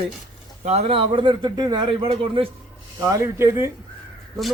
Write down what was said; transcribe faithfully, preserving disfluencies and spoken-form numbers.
സാധനം അവിടെ നിന്ന് എടുത്തിട്ട് നേരെ ഇവിടെ കൊടുന്ന് കാല് വിറ്റ് ചെയ്ത്. ഇതൊന്നും.